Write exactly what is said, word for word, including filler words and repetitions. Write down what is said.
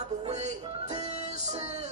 Away. This is.